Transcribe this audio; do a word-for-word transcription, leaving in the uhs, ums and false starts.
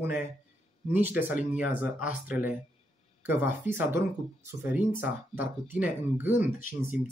Nici de s-aliniază astrele, că va fi să adorm cu suferința, dar cu tine în gând și în simțire.